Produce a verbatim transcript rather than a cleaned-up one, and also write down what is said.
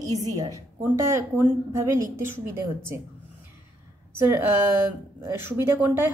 Easier, কোনটা কোনভাবে লিখতে সুবিধে হচ্ছে? সো সুবিধা কোনটায়?